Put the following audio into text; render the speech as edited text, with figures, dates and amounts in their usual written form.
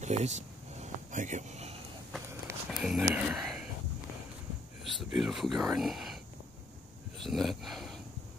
Please. Thank you. And there is the beautiful garden. Isn't that?